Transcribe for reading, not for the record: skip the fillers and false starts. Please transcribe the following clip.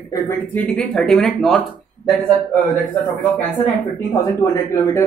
23 degree 30 minute north, that is a Tropic of Cancer, and 15,200 kilometer.